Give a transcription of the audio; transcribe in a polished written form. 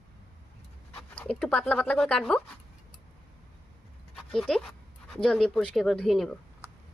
একটু পাতলা পাতলা করে কাটবো, কেটে জল দিয়ে পরিষ্কার করে ধুয়ে নেব।